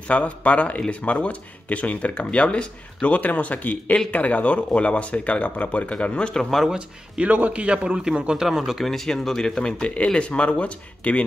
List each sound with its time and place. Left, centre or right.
0.1 s speech: left
7.2 s a man's voice: right; by 8.5 s centre
8.5 s speech: centre; by 11.2 s left